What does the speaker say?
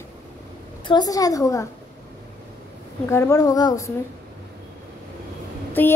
थोड़ा सा शायद होगा, गड़बड़ होगा उसमें। तो ये।